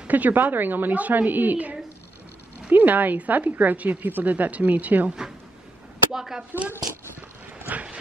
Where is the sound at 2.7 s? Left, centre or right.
Right.